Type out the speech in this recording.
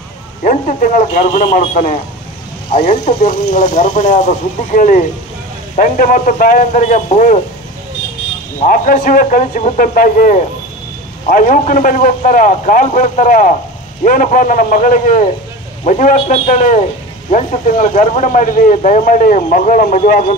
8 ತಿಂಗಳ ಗರ್ಭಿಣಿ ಮಾಡುತ್ತಾನೆ. ಆ 8 ತಿಂಗಳ ಗರ್ಭಿಣಿಯಾದ ಸುದ್ದಿ ಕೇಳಿ ತಂದೆ ಮತ್ತು ತಾಯಂದರಿಗೆ ಆಕಾಶವೇ ಕಳಿಸಿ ಬಿದ್ದಂತಾಗಿ ಆ ಯುವಕನ ಬಳಿಗೆ ಹೋಗ್ತಾರ, ಕಾಲು ಬೀಳ್ತಾರ. ಏನಪ್ಪ ನನ್ನ ಮಗಳಿಗೆ ಮದುವೆ ಆಗ್ತಂತೇಳಿ 8 ತಿಂಗಳ ಗರ್ಭಿಣಿ ಮಾಡಿದಿ, ದಯಮಾಡಿ ಮಗಳ ಮದುವೆ.